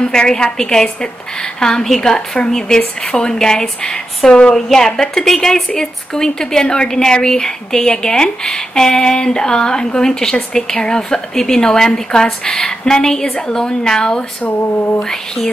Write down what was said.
Very happy, guys, that he got for me this phone, guys. So yeah, but today, guys, it's going to be an ordinary day again, and I'm going to just take care of baby Noem because Nanay is alone now, so he